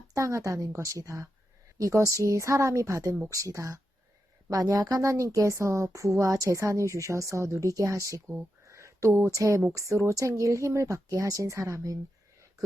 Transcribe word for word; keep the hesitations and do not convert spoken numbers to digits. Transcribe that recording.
합당하다는 것이다. 이것이 사람이 받은 몫이다. 만약 하나님께서 부와 재산을 주셔서 누리게 하시고 또 제 몫으로 챙길 힘을 받게 하신 사람은.